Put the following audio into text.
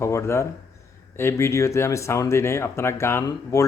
খবরদার, এই ভিডিওতে আমি সাউন্ড দিই নেই, আপনারা গান।